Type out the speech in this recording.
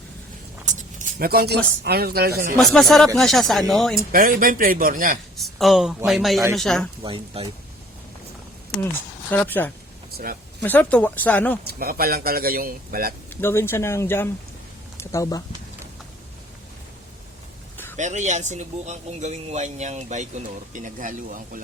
May konting ano talaga siya. Mas masarap nga siya sa ano. Pero iba yung flavor niya. Oh, may ano siya. No? Wine type. Sarap siya. Sarap. Masarap to sa ano. Makapal lang talaga yung balat. Gawin siya ng jam. Kataw ba? Pero yan, sinubukan kong gawing wine niyang Baikonur. Pinaghaluan ko lang.